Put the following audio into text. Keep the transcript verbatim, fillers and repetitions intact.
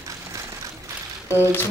네.